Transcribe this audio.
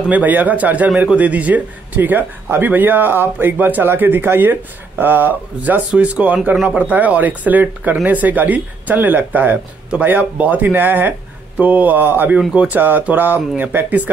में भैया का चार्जर मेरे को दे दीजिए, ठीक है। अभी भैया आप एक बार चला के दिखाइए। जस्ट स्विच को ऑन करना पड़ता है और एक्सेलरेट करने से गाड़ी चलने लगता है। तो भैया बहुत ही नया है, तो अभी उनको थोड़ा प्रैक्टिस।